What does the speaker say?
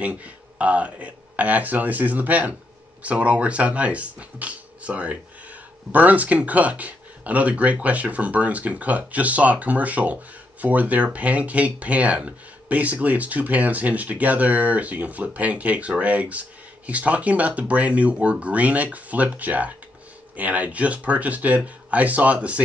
I accidentally seasoned the pan, so it all works out nice. Sorry. Burns Can Cook. Another great question from Burns Can Cook. Just saw a commercial for their pancake pan. Basically, it's two pans hinged together, so you can flip pancakes or eggs. He's talking about the brand new Orgreenic Flip Jack, and I just purchased it. I saw it the same